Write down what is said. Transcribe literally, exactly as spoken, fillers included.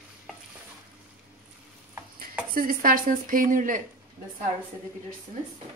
Siz isterseniz peynirle de servis edebilirsiniz.